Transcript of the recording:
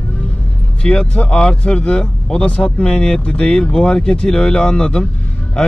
Fiyatı artırdı. O da satmaya niyetli değil. Bu hareketiyle öyle anladım.